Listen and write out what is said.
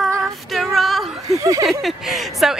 After all. So